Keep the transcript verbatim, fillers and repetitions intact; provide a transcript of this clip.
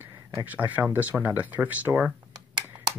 Actually, I found this one at a thrift store.